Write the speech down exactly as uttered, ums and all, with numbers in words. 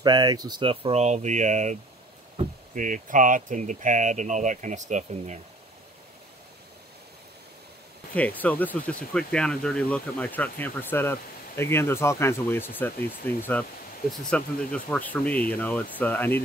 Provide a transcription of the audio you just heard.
Bags and stuff for all the, uh, the cot and the pad and all that kind of stuff in there. Okay, so this was just a quick down and dirty look at my truck camper setup. Again, there's all kinds of ways to set these things up. This is something that just works for me. You know, it's uh, I needed